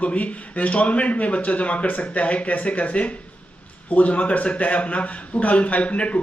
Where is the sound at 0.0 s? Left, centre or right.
Left.